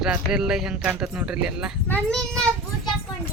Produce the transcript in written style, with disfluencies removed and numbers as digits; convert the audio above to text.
ರಾತ್ರಿ ಎಲ್ಲ ಹೆಂಗೆ ಕಾಣ್ತತ್ ನೋಡ್ರಿ ಇಲ್ಲಿ ಎಲ್ಲ. ಮಮ್ಮಿ, ನಾ ಬೂಟ್.